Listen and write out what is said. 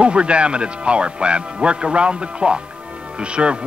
Hoover Dam and its power plant work around the clock to serve